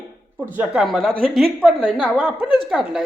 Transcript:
पुढच्या कामाला. आता हे ढीक पडलंय ना, आपणच काढलाय.